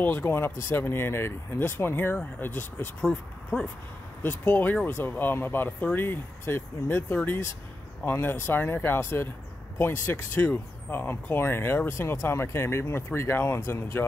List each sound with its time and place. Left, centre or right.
0.0 s speech: left
4.2 s speech: left